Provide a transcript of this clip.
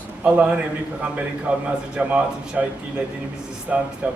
Allah'ın emri, peygamberin kavmi hazır cemaatin şahitliğiyle dinimiz İslam kitabı.